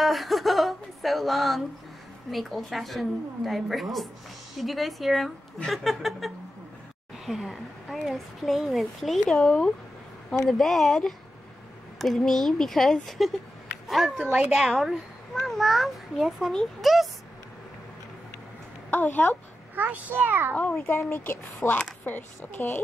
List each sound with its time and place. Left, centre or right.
0.0 s a child's voice: centre
18.9 s a woman's voice: left
19.7 s a child's voice: right
20.9 s speech: left
21.6 s a child's voice: centre
22.0 s speech: left